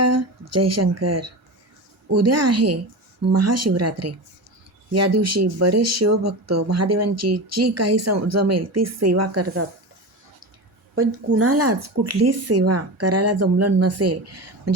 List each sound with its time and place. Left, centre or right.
0.0 s speech: right
10.9 s speech: right